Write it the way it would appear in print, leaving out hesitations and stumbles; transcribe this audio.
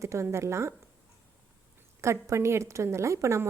எடுத்துகிட்டு வந்துடலாம். கட் பண்ணி எடுத்துகிட்டு வந்துடலாம். இப்போ நம்ம